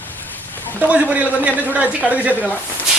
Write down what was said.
முட்டைக்கோசு பொரியலுக்கு வந்து எண்ணெய் சூடாச்சு, கடுகு சேர்த்துக்கலாம்.